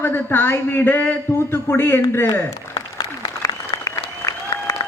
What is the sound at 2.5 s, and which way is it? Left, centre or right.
Applause, left.